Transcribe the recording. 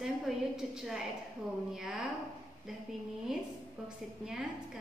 Time for you to try at home ya. Udah finish worksheetnya.